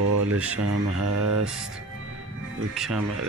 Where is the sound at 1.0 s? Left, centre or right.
Right.